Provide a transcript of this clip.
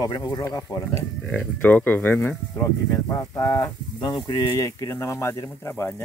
Problema eu vou jogar fora, né? É, troca, vendo, né? Troca e vendo pra tá dando cria, criando na mamadeira, muito trabalho, né?